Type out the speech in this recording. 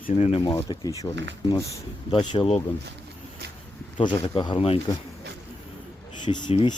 Ціни нема, такий чорний. У нас Dacia Logan. Теж така гарненька. 6,8.